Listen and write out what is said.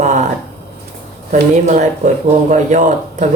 บาท ตอนนี้มาลัยเปิดวงก็ยอดทะลุ